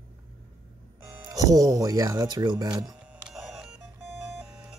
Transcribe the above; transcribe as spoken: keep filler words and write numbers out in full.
Oh, yeah, that's real bad.